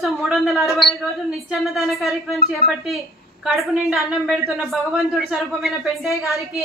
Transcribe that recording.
365 రోజులు నిత్యాన్నదాన కార్యక్రమం చేపట్టి కడుపు నిండా అన్నం పెడుతున్న భగవంతుడి స్వరూపమైన పెంటయ్య గారికి.